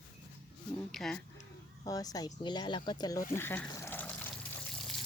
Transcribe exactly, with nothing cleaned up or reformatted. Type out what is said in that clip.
นี่ค่ะ พอใส่ปุ๋ยแล้วเราก็จะลดนะคะ